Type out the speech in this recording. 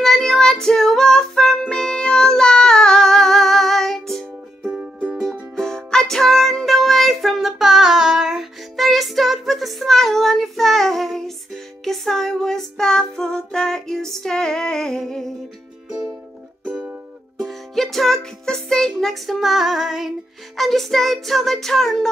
Then you had to offer me a light. I turned away from the bar. There you stood with a smile on your face. Guess I was baffled that you stayed. You took the seat next to mine, and you stayed till they turned.